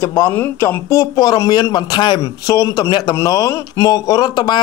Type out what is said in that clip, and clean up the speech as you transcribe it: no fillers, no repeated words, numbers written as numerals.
ច្ចុប្បន្នចំពោះព័ត៌មានបន្ថែមសូមទំនាក់ទំនងមករដ្ឋបាល។